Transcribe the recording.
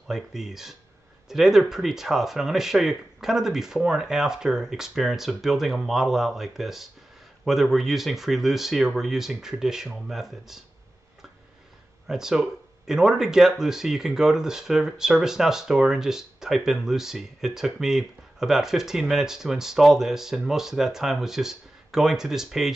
like these. Today they're pretty tough, and I'm going to show you kind of the before and after experience of building a model out like this, whether we're using FreeLucy or we're using traditional methods. All right, so in order to get Lucy, you can go to the ServiceNow store and just type in Lucy. It took me about 15 minutes to install this, and most of that time was just going to this page.